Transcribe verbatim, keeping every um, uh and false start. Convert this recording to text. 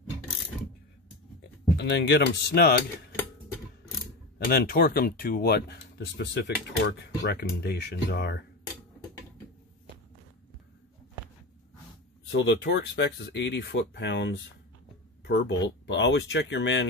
And then get them snug, and then torque them to what the specific torque recommendations are. So the torque specs is eighty foot-pounds per bolt, but always check your manual.